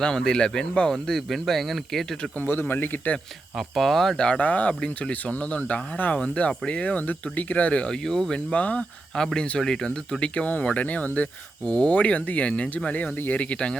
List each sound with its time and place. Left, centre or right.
0.0 s speech: centre
0.9 s speech: centre
2.4 s speech: left
3.6 s speech: centre
4.2 s speech: left
8.0 s speech: centre; by 8.9 s left
9.1 s speech: centre; by 11.3 s left
11.6 s speech: centre
12.9 s speech: left
13.4 s speech: left